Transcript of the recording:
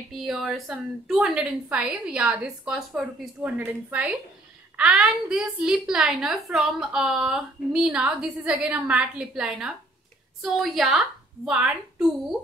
Or some 205. Yeah, this cost for rupees 205. And this lip liner from Meenow. This is again a matte lip liner. So yeah, 1, 2.